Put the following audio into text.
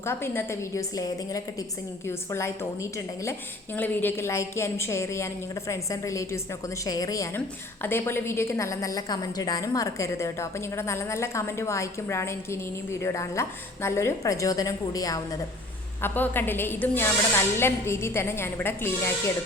അപ്പോൾ ഇന്നത്തെ വീഡിയോസിൽ ഏതെങ്കിലുമൊക്കെ ടിപ്സ് നിങ്ങൾക്ക് യൂസ്ഫുള്ളായി തോന്നിയിട്ടുണ്ടെങ്കിൽ നിങ്ങൾ വീഡിയോയ്ക്ക് ലൈക്ക് ചെയ്യാനും ഷെയർ ചെയ്യാനും നിങ്ങളുടെ ഫ്രണ്ട്സ് ആൻഡ് റിലേറ്റീവ്സിനൊക്കെ ഒന്ന് ഷെയർ ചെയ്യാനും അതേപോലെ വീഡിയോയ്ക്ക് നല്ല നല്ല കമൻറ്റ് ഇടാനും മറക്കരുത് കേട്ടോ. അപ്പോൾ നിങ്ങളുടെ നല്ല നല്ല കമൻറ്റ് വായിക്കുമ്പോഴാണ് എനിക്ക് ഇനിയും വീഡിയോ ഇടാനുള്ള നല്ലൊരു പ്രചോദനം കൂടിയാവുന്നത്. അപ്പോൾ കണ്ടില്ലേ, ഇതും ഞാൻ ഇവിടെ നല്ല രീതിയിൽ തന്നെ ഞാനിവിടെ ക്ലീനാക്കി എടുക്കും.